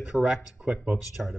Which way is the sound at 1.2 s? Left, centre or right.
Centre.